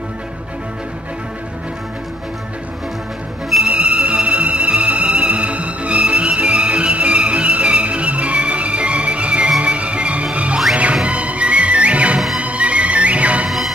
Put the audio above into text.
(no speech)